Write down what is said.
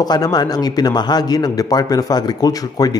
Naman ang ipinamahagi ng Department of Agriculture.